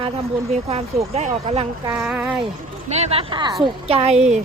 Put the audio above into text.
ทำบุญมีความสุขได้ออกกำลังกาย แม่ปะค่ะ สุขใจ